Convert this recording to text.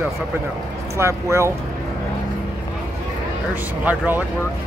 Stuff up in the flap well. There's some hydraulic work.